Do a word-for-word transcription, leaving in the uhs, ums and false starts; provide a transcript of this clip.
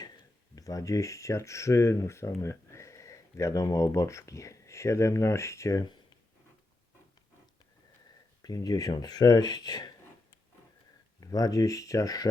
dwadzieścia trzy, no same wiadomo oboczki, siedemnaście, pięćdziesiąt sześć, dwadzieścia sześć.